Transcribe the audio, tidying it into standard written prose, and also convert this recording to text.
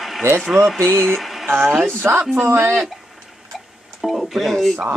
This will be a shop for it. Okay.